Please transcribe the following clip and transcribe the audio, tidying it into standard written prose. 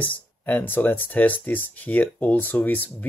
And so let's test this here also with